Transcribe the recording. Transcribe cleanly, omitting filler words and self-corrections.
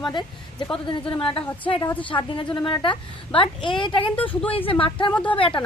তোমাদের যে কতদিনের জন্য মেলাটা হচ্ছে। এটা হচ্ছে 7 দিনের জন্য মেলাটা। বাট এটা কিন্তু শুধু এই যে মাঠটার মধ্যে হবে এটা না।